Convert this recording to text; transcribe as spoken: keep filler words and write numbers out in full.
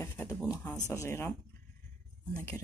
Dəfədir bunu hazırlayıram. Ona görə.